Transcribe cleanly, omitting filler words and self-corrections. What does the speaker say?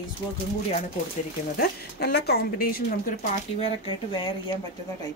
വർക്കും കൂടിയാണ് കൊടുത്തിരിക്കുന്നത്. നല്ല കോമ്പിനേഷൻ, നമുക്കൊരു പാർട്ടി വെയർ ഒക്കെ ആയിട്ട് വെയർ ചെയ്യാൻ പറ്റുന്ന ടൈപ്പ്.